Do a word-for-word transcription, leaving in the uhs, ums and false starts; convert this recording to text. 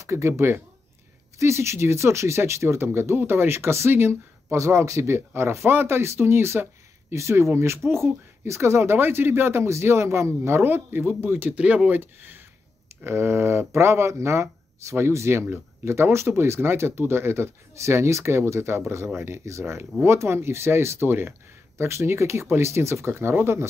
В ка гэ бэ. В тысяча девятьсот шестьдесят четвёртом году товарищ Косыгин позвал к себе Арафата из Туниса и всю его мешпуху и сказал: давайте, ребята, мы сделаем вам народ, и вы будете требовать, э, право на свою землю, для того, чтобы изгнать оттуда это сионистское вот это образование Израиль. Вот вам и вся история. Так что никаких палестинцев как народа на